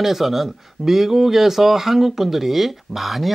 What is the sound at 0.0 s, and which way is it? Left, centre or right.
Speech, centre.